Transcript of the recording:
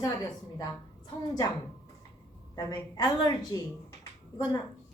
되었습니다. 성장. 그다음에 allergy. 이거는.